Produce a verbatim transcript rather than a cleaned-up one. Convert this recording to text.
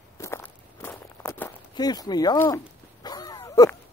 Keeps me young.